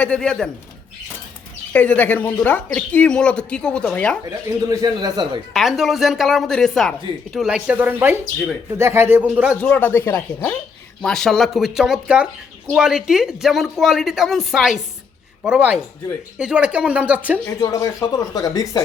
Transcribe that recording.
দিয়ে দেন। এই যে দেখেন বন্ধুরা, এটা কি মূলত কি কবুতর ভাইয়া? এটা ইন্দোনেশিয়ান রেসার ভাই। অ্যান্ডালুজিয়ান কালার মধ্যে রেসার। জি। একটু লাইটটা ধরেন ভাই। জি ভাই। একটু দেখায় দেয় বন্ধুরা, জোড়াটা দেখে রাখেন। হ্যাঁ, মার্শাল্লাহ, খুবই চমৎকার কোয়ালিটি, যেমন কোয়ালিটি তেমন সাইজ। বড় ভাই, জি ভাই। এই জোড়াটা কেমন দাম যাচ্ছেন? এই জোড়াটা ভাই 1700 টাকা, বিগ সাইজ।